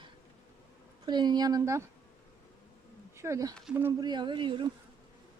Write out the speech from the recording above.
Kulenin yanında. Şöyle bunu buraya veriyorum.